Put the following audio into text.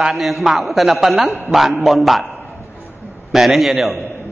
នាងខ្មៅតែប៉ុណ្ណឹងបានបុណ្យបាត់មែនទេញាតិញោម?